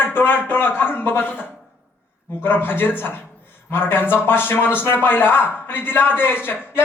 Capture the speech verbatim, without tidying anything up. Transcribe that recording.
डोळा डोळा घालून बघत होता. मुकरब हाजीर झाला. मराठ्यांचा पाचशे माणूस मेळ पाहिला आणि दिला आदेश. या.